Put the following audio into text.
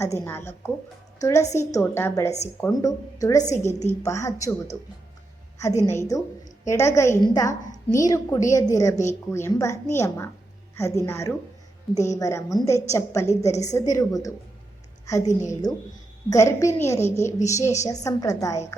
14. ತುಳಸಿ ತೋಟ ಬೆಳೆಸಿಕೊಂಡು ತುಳಸಿಗೆ ದೀಪ ಹಚ್ಚುವುದು. 15. ಎಡಗೈಯಿಂದ ನೀರು ಕುಡಿಯದಿರಬೇಕು ಎಂಬ ನಿಯಮ. 16. ದೇವರ ಮುಂದೆ ಚಪ್ಪಲಿ ಧರಿಸದಿರುವುದು. 17. ಗರ್ಭಿಣಿಯರಿಗೆ ವಿಶೇಷ ಸಂಪ್ರದಾಯಗಳು.